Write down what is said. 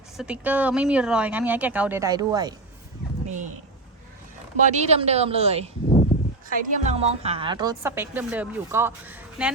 สติกเกอร์ไม่มีรอยงัดแงะแกะเกาใดๆด้วย นี่ body เดิมๆเลย ใครที่กำลังมองหารถสเปคเดิมๆอยู่ก็แนะ